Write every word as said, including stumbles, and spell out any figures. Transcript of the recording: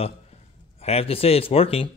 I have to say it's working.